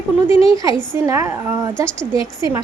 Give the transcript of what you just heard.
কোনোদিনই খাইছি না, জাস্ট দেখছি।